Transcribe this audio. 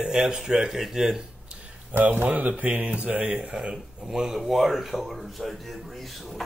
Abstract I did. One of the paintings one of the watercolors I did recently.